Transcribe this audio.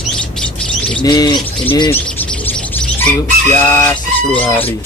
Ini usia 10 hari.